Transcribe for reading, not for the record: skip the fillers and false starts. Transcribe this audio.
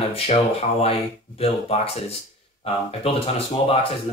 Of show how I build boxes. I built a ton of small boxes in the